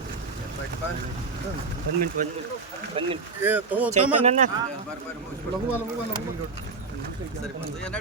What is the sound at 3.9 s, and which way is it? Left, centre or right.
Speech, right.